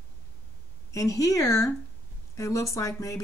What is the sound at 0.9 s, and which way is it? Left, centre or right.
Speech, left.